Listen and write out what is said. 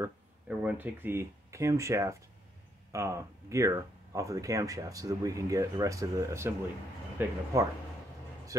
And we're going to take the camshaft gear off of the camshaft so that we can get the rest of the assembly taken apart.